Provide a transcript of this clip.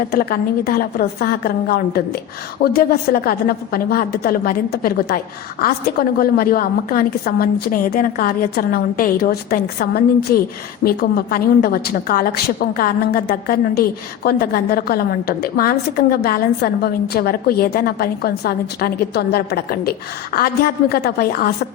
అన్ని విధాలా ప్రోత్సాహకరంగా ఉంటుంది. ఉద్యోగస్తులకు అదనపు పని బాధ్యతలు మరింత పెరుగుతాయి. ఆస్తి కొనుగోలు మరియు అమ్మకానికి సంబంధించిన ఏదైనా కార్యాచరణ ఉంటే ఈ రోజు దానికి సంబంధించి మీకు పని ఉండవచ్చును. కాలక్షేపం కారణంగా దగ్గర నుండి కొంత గందరగోళం ఉంటుంది. మానసికంగా బ్యాలెన్స్ అనుభవించే వరకు ఏదైనా పని కొనసాగించడానికి తొందరపడకండి. ఆధ్యాత్మికతపై ఆసక్తి.